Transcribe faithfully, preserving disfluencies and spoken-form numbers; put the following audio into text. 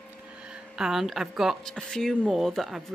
And I've got a few more that I've